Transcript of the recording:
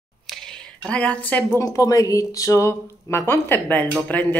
Ragazze, buon pomeriggio! Ma quanto è bello prendere